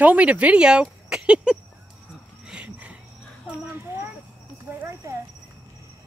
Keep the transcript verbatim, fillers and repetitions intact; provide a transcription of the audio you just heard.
Told me to video. Come on forward. Just wait right there.